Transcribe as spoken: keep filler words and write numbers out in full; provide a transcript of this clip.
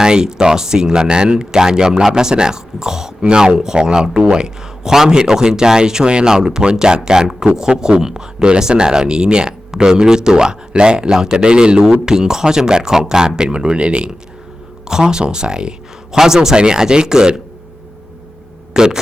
ต่อสิ่งเหล่านั้น การยอมรับลักษณะ เงาของเราด้วย ความเห็นอกเห็นใจช่วยให้เราหลุดพ้นจากการถูกควบคุม โดยลักษณะเหล่านี้เนี่ยโดยไม่รู้ตัว และเราจะได้เรียนรู้ถึงข้อจำกัดของการเป็นมนุษย์นั่นเอง ข้อสงสัย ความสงสัยเนี่ยอาจจะให้เกิด เกิด